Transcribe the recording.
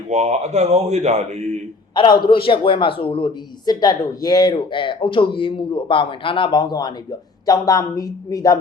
ကွာအတန်ကောင်းဟစ်တာလေ။ အဲ့ဒါကိုသူတို့အရှက်ကွဲမှာဆိုလို့ဒီစစ်တပ်တို့ရဲတို့အုပ်ချုပ်ရေးမှူးတို့အပါဝင်ဌာနပေါင်းစုံကနေပြီးတော့ကျောင်းသားမိသား။